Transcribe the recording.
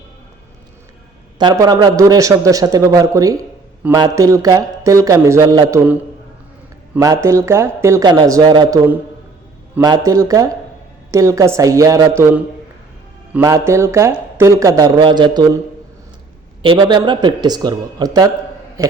তারপর আমরা দূরের শব্দের সাথে ব্যবহার করি মা তিলকা তিলকা মিজাল্লাতুন, মা তিলকা তিলকা নাজারাতুন, মা তিলকা তিলকা সাইয়ারাতুন, মা তিলকা তিলকা দাররাজাতুন। এইভাবে আমরা প্র্যাকটিস করব। অর্থাৎ।